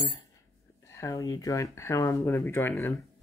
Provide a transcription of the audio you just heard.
How I'm going to be joining them.